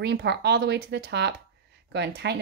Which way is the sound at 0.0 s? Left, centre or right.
Right.